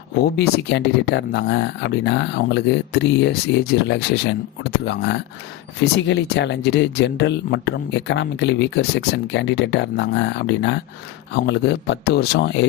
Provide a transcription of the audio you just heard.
OBC கேண்டிடேட்டாக இருந்தாங்க அப்படின்னா அவங்களுக்கு 3 years age relaxation கொடுத்துருக்காங்க. Physically challenge, general மற்றும் economically weaker section கேண்டிடேட்டாக இருந்தாங்க அப்படின்னா அவங்களுக்கு 10 வருஷம்.